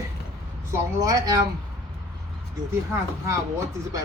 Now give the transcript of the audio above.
200 แอมป์อยู่ที่ 55 โวลต์48